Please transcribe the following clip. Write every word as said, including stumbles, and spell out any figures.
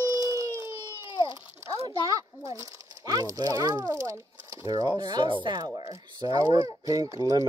Oh, that one. That's Want that one? Sour one. They're all sour. They're all sour. Sour pink lemon.